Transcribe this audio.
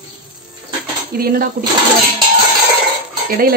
இது என்னடா குட்டி குட்டியாக இருக்கு இடையில.